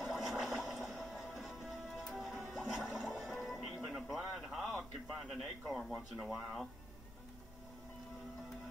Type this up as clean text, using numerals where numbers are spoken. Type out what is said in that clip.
Even a blind hog can find an acorn once in a while.